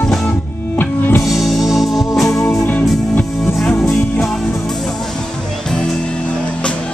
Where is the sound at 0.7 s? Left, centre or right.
Left.